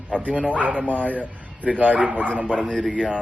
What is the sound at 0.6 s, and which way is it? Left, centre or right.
Speech, right.